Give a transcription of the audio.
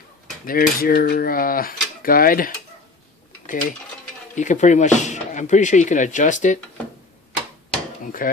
There's your guide. Okay, you can pretty much, I'm pretty sure you can adjust it. Okay.